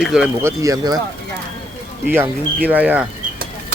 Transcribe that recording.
นี่คืออะไรหมูกระเทียมใช่ไหม อีกอย่างกินอะไรอ่ะ?